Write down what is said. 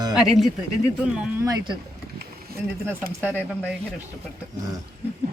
ആ രഞ്ജിത്ത് നന്നായിട്ട്, രഞ്ജിത്തിന്റെ സംസാരമെല്ലാം ഭയങ്കര ഇഷ്ടപ്പെട്ടു.